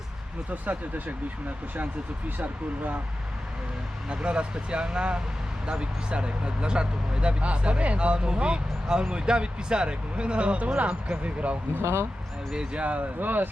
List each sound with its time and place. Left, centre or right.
0.5 s speech: right
2.4 s speech: right
4.1 s speech: right
12.5 s speech: right
13.1 s speech: right